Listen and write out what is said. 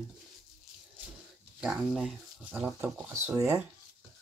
Gacanna alaabtan ku qasooyaa.